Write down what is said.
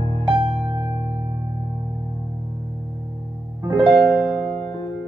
(no speech)